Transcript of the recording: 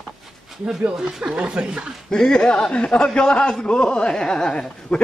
E a viola rasgou, velho. A viola rasgou, é.